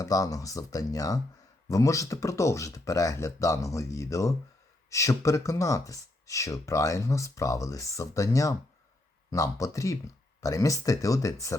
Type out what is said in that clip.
Даного завдання ви можете продовжити перегляд даного відео, щоб переконатись, що ви правильно справились з завданням. Нам потрібно перемістити один